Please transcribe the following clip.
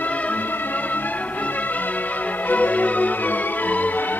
(no speech)